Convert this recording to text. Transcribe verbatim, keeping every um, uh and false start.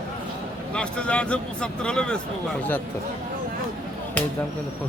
লাস্টে যা আছে পঁচাত্তর হলে বেশ। পঁচাত্তর, এই দাম কিন্তু।